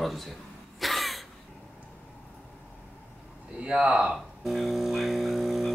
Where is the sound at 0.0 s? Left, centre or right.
Centre.